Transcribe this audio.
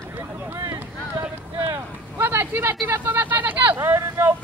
1 by 2 by 3 by 4 by 5 by go.